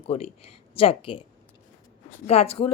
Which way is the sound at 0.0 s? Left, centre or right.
Left.